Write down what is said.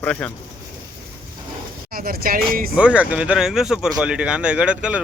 प्रशांत. 1040. बघू शकता मित्रांनो, एकदम सुपर क्वालिटी कांदा आहे, गडद कलर.